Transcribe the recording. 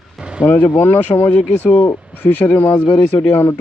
মানে যে বন্যার সময় যে কিছু ফিশারির মাছ বেরিয়েছে ওটি এখন।